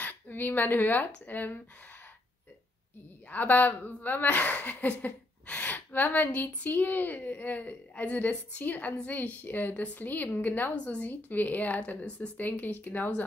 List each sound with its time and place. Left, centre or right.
0.0 s speech: left
3.3 s a woman's voice: left